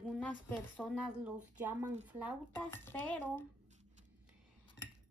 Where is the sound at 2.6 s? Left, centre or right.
Centre.